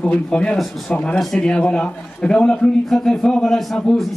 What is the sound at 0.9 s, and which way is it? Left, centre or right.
A man's voice, centre.